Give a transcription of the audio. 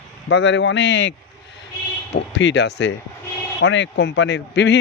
বাজারে অনেক ফিড আছে, অনেক কোম্পানির বিভিন্ন।